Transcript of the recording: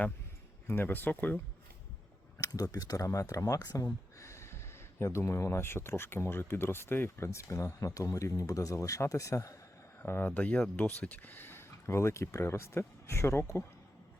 Невисокою, до 1,5 метра максимум. Я думаю, вона ще трошки може підрости і, в принципі, на тому рівні буде залишатися. Дає досить великі прирости щороку.